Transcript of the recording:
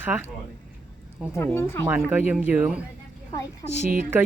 คะ โอ้โห มันก็เยิ้ม ขออีกคำ ๆชีสก็